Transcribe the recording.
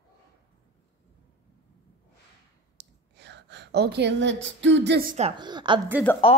Okay, let's do this now. I did all.